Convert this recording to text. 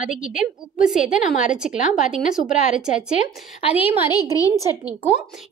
வதக்கிட்டு உப்பு சேர்த்து நம்ம அரைச்சிக்கலாம். பார்த்திங்கன்னா சூப்பராக அரைச்சாச்சு. அதே மாதிரி க்ரீன் சட்னிக்கும்.